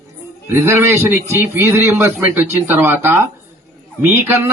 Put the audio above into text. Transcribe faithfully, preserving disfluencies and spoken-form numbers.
Reservation ఇచ్చి fee reimbursement వచ్చిన తర్వాత మీకన్నా.